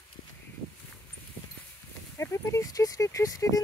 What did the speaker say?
Everybody's just interested in